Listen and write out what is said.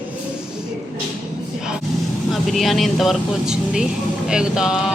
మా బిర్యానీ ఇంతవరకు వచ్చింది, ఎగుతా.